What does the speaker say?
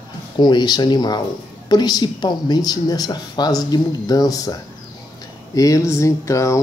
Com este animal, principalmente nessa fase de mudança. Eles então